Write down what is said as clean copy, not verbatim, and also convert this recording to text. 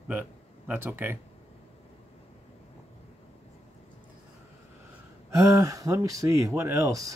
But that's okay. Let me see. What else?